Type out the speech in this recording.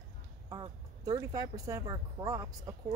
Our 35% of our crops, according